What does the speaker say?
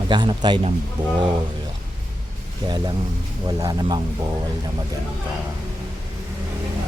Maghahanap tayo ng bowl. Kaya lang wala namang bowl na maganda.